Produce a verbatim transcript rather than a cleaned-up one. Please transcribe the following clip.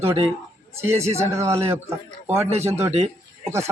తోటి, CSC centre వాళ్ళ యొక్క కోఆర్డినేషన్ తోటి ఒక.